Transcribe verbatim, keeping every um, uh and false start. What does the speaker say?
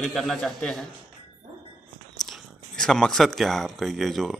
भी करना चाहते हैं। इसका मकसद क्या है आपका ये जो?